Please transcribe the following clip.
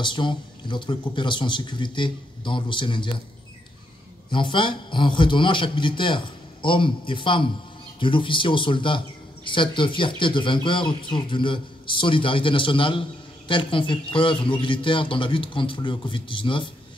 Et notre coopération en sécurité dans l'océan Indien. Et enfin, en redonnant à chaque militaire, homme et femme, de l'officier au soldat, cette fierté de vainqueur autour d'une solidarité nationale telle qu'ont fait preuve nos militaires dans la lutte contre le Covid-19.